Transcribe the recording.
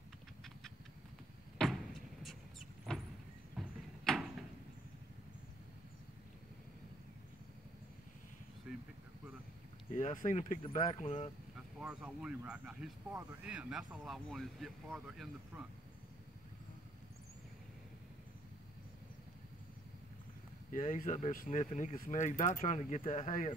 See him pick that foot up? Yeah, I seen him pick the back one up. As far as I want him right now. He's farther in. That's all I want is get farther in the front. Yeah, he's up there sniffing. He can smell you about trying to get that hay up.